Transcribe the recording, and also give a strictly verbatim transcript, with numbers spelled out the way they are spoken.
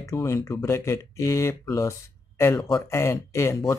Two into bracket a plus L or N A N both.